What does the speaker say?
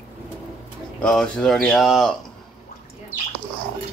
Oh, she's already out.